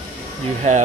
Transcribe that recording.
You have